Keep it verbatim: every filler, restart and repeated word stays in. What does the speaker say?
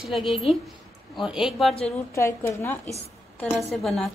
लगेगी। और एक बार ज़रूर ट्राई करना इस तरह से बना।